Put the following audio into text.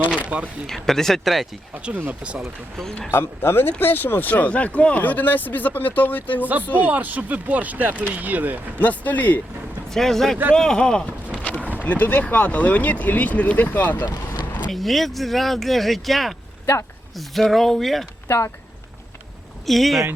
Номер партії. 53-й. А чого не написали там? А ми не пишемо, що? За кого? Люди най собі запам'ятовують та й За голосують. борщ, щоб ви борщ теплий їли. На столі. Це за кого? Не туди хата. Леонід Ілліч, не туди хата. Мені для життя, Так, здоров'я так. і